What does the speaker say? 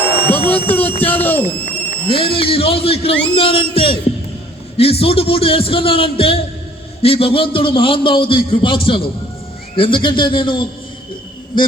భగవంతుడు వచ్చాడు. నేను ఈ రోజు ఇక్కడ ఉన్నానంటే, ఈ సూటు బూటు వేసుకున్నానంటే ఈ భగవంతుడు మహానుభావుడి కృపాక్షలు. ఎందుకంటే నేను